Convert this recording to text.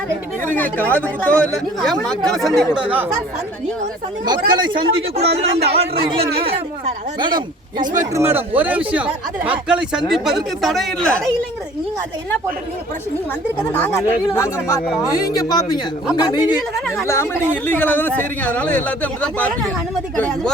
இருங்க, காது குத்தோ இல்ல, ஏன் மக்களை சந்திக்க கூடாதா? சார், நீங்க வந்து சந்திங்க. மக்களை சந்திக்க கூடாதுன்னு அந்த ஆர்டர் இல்லைங்க. Madam, inspector madam, ஒரே விஷயம், மக்களை சந்திப்பதற்கு தடை இல்ல. தடை இல்லைங்கிறது நீங்க அதுல என்ன போட்டு நீங்க பிரச்சனை நீங்க வந்திருக்கிறது நாங்க அந்த வியூல தான் சார் பாக்குறோம். நீங்க பாப்பீங்க. உங்க நீங்க எல்லாமே நீங்க இல்லீகலா தானே செய்றீங்க. அதனால எல்லாத்தையும் அப்படிதான் பாப்பீங்க. நாங்க அனுமதி கிடையாது.